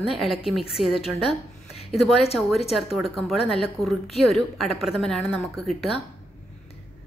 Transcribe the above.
ഇളക്കി മിക്സ് ചെയ്തിട്ടുണ്ട്. ഇതുപോലെ ചവ്വരി ചേർത്ത് കൊടുക്കുമ്പോൾ നല്ല കുറുകിയൊരു അടപ്രഥമനാണ് നമുക്ക് കിട്ടുക.